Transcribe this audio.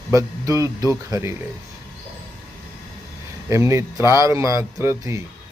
બધું દુઃખ હરી લે છે. એમની ત્રાર માત્રથી.